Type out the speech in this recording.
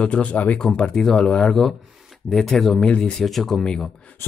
Vosotros habéis compartido a lo largo de este 2018 conmigo.